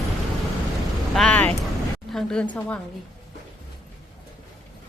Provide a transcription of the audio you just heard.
ไป ทางเดินสว่างดี